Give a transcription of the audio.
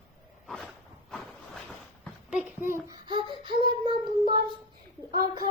Bekleyin. Hələ mən bunlar arka.